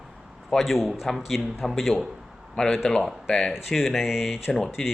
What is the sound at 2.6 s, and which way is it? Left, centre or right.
Speech, centre.